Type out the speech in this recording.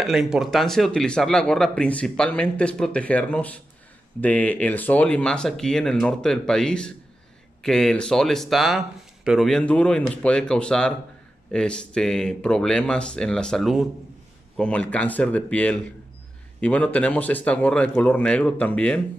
La importancia de utilizar la gorra principalmente es protegernos del sol, y más aquí en el norte del país, que el sol está pero bien duro y nos puede causar problemas en la salud, como el cáncer de piel. Y bueno, tenemos esta gorra de color negro también.